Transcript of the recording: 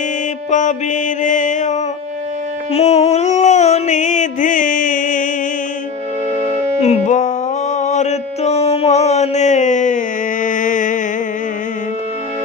পাবি রে মূল্য নিধি বর্তমানে।